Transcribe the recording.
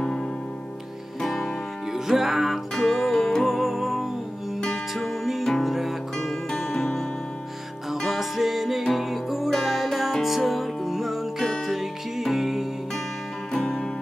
यो रातको मिठो निद्राको आवाजले नै उडाइलान्छ यो मन कतै कि।